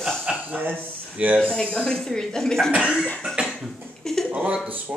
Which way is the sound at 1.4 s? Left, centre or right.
Centre.